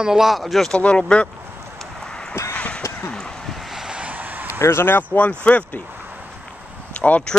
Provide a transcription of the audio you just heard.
The lot just a little bit. Here's an F-150. All